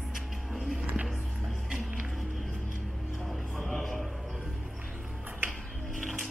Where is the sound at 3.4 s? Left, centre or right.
Centre.